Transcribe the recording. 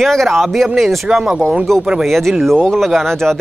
अगर आप भी अपने इंस्टाग्राम अकाउंट के ऊपर भैया जी लॉक लगाना चाहते